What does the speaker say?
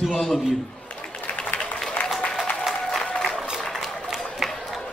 To all of you.